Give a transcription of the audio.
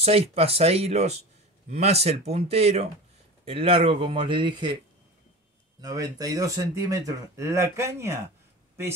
6 pasahilos más el puntero. El largo, como les dije, 92 centímetros. La caña pesa